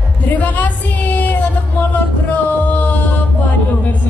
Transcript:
Terima kasih untuk Molo Group. Waduh.